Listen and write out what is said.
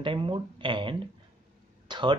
Time mode and third.